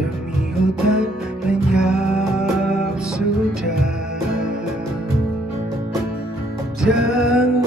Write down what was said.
Demi hutan lenyap sudah. Dan.